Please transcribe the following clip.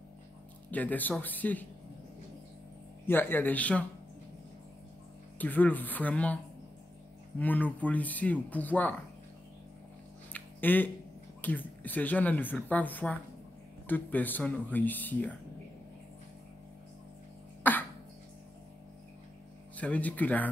Il y a des sorciers. Il y a des gens qui veulent vraiment monopoliser le pouvoir. Et ces gens-là ne veulent pas voir toute personne réussir. Ah! Ça veut dire que la